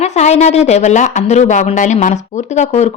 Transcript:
సాయినాథుని దయవల్ల అందరూ బాగుండాలని మనస్ఫూర్తిగా కోరుకుంటూ.